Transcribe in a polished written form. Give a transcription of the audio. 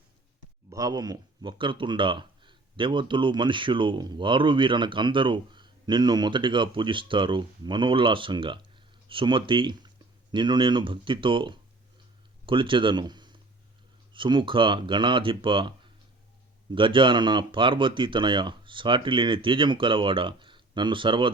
భావము: వక్రతుండ, దేవతలు మనుష్యులు వారు వీరనక అందరూ నిన్ను మొదటిగా పూజిస్తారు మనోల్లాసంగా. సుమతి, నిన్ను నేను భక్తితో కొలిచెదను. సుముఖ, గణాధిప, గజానన, పార్వతీతనయ, సాటిలేని తేజము కలవాడ, నన్ను సర్వ.